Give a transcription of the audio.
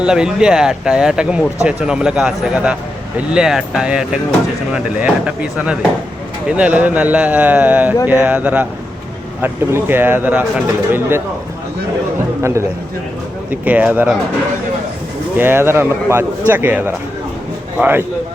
നല്ല വലിയ ഏട്ടൊക്കെ മുറിച്ച് വെച്ചു നമ്മളെ കാശ് കഥ. വലിയ ഏട്ടൊക്കെ മുറിച്ച് വെച്ചു കണ്ടില്ലേ, ഏട്ട പീസാണത്. പിന്നെ ഉള്ളത് നല്ല കേദറ, അടിപൊളി കേദറ കണ്ടില്ലേ, വലിയ കണ്ടില്ലേ, ഇത് കേദറാണ്, കേദറാണ്, പച്ച കേദറ. ആയ്.